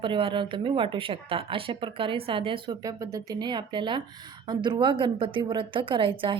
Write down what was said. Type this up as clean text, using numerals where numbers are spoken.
परिवाराला तुम्ही वाटू शकता. अशा प्रकारे साध्या सोप्या पद्धतीने आपल्याला दुर्वा गणपती व्रत करायचं आहे.